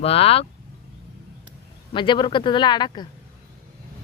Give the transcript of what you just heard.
ಬಾ, ಮಜಾ ಬರ್ಕತ್ತದಲ್ಲ ಆಡಕ.